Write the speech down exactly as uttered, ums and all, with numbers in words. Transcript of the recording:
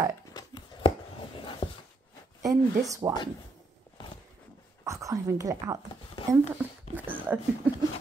In this one, I can't even get it out the envelope.